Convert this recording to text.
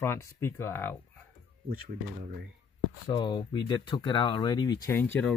Front speaker out. Which we did already. So we did took it out already. We changed it.